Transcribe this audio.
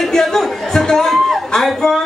Dia tuh setelah iPhone.